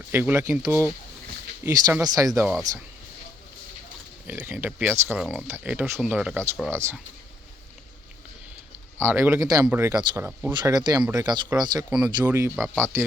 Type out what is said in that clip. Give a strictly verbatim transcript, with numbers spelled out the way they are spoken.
এগুলা কিন্তু standard size দেওয়া আছে। এই দেখেন, এটা পেঁয়াজ কালারের মধ্যে, এটাও সুন্দর একটা কাজ করা আছে। আর এগুলো কিন্তু এমব্রয়ডারি কাজ করা, পুরো শাড়িটাতে এমব্রয়ডারি কাজ করা আছে, কোনো জরি বা পাতির।